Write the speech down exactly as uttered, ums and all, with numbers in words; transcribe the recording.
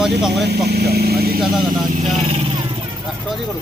राष्ट्रवादी काँग्रेस पक्ष अजितदादा गटाच्या राष्ट्रवादीकडून.